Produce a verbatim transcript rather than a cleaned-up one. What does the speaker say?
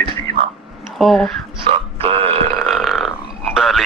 Fina. Ja. Så att eh, där.